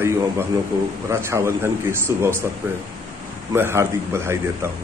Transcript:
भाइयों और बहनों को रक्षाबंधन के शुभ अवसर पर मैं हार्दिक बधाई देता हूँ।